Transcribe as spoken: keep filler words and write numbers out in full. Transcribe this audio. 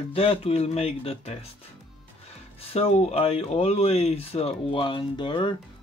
That will make the test. So I always uh, wonder.